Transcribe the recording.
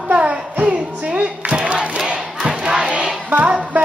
美一起，没问题，满。